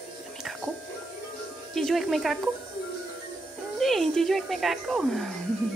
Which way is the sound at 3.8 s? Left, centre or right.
Centre.